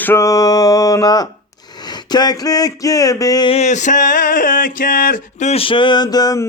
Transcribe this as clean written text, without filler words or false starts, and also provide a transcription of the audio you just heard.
Keklik gibi seker düşürdüm.